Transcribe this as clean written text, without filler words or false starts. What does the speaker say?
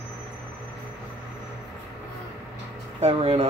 I ran